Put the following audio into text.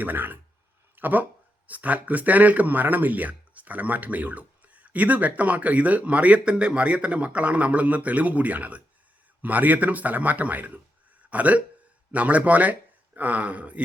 ജീവനാണ്. അപ്പോൾ ക്രിസ്ത്യാനികൾക്ക് മരണമില്ല, സ്ഥലം മാറ്റമേ ഉള്ളൂ. ഇത് വ്യക്തമാക്കുക. ഇത് മറിയത്തിന്റെ മക്കളാണ് നമ്മളിന്ന് തെളിവ് കൂടിയാണത്. മറിയത്തിനും സ്ഥലം മാറ്റമായിരുന്നു. അത് നമ്മളെപ്പോലെ.